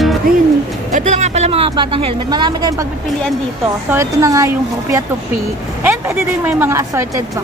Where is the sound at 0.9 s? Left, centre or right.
Right.